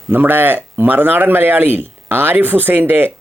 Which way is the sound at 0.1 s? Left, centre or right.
Right.